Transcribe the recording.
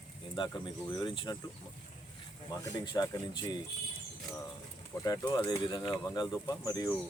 ఇందాక మీకు వివరించినట్టు మార్కెటింగ్ శాఖ నుంచి పొటాటో, అదేవిధంగా బంగాళదుంప మరియు